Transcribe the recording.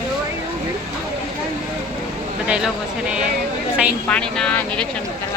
બધા લોકો છે ને સાઈન પાણીના નિરીક્ષણ કરવા.